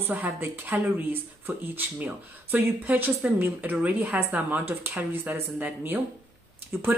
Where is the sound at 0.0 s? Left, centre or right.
Right.